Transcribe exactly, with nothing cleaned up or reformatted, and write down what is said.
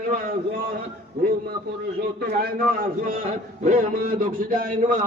नमः स्वाहा. ओम पुरुषोत्तमाय नमः स्वाहा. ओम दोक्षजाय नमः.